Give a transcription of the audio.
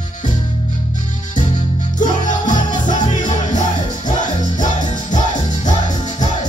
Con las palmas arriba. ¡Hey, hey, hey, hey, hey, hey!